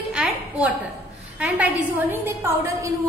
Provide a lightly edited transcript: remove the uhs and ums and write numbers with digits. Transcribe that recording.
Add water, and by dissolving that powder in